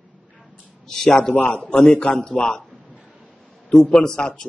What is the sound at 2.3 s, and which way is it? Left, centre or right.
Speech, centre.